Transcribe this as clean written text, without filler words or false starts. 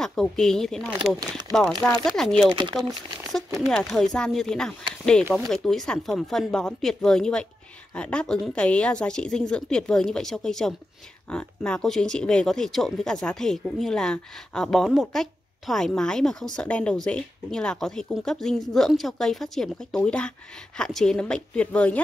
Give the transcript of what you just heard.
Là cầu kỳ như thế nào rồi, bỏ ra rất là nhiều cái công sức cũng như là thời gian như thế nào để có một cái túi sản phẩm phân bón tuyệt vời như vậy, đáp ứng cái giá trị dinh dưỡng tuyệt vời như vậy cho cây trồng. Mà cô chú anh chị về có thể trộn với cả giá thể cũng như là bón một cách thoải mái mà không sợ đen đầu rễ, cũng như là có thể cung cấp dinh dưỡng cho cây phát triển một cách tối đa, hạn chế nấm bệnh tuyệt vời nhất.